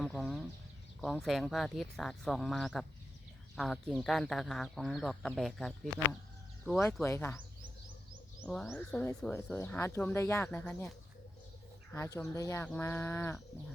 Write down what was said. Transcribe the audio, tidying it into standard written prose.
ของแสงพระอาทิตย์สาดส่องมากับ กิ่งก้านสาขาของดอกตะแบกค่ะพี่น้องสวยสวยค่ะ สวยสวยสวยสวยหาชมได้ยากนะคะ เนี่ย หาชมได้ยากมากนะคะ